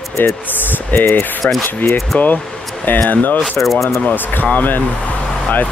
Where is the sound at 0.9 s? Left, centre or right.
Left.